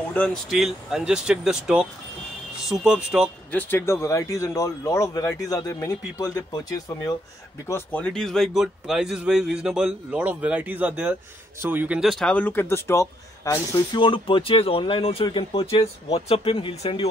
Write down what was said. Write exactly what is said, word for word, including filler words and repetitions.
Wooden, steel, and just check the stock. Superb stock. Just check the varieties and all. Lot of varieties are there. Many people, they purchase from here because quality is very good, price is very reasonable. Lot of varieties are there. So you can just have a look at the stock. And so if you want to purchase online also, you can purchase. WhatsApp him, he'll send you.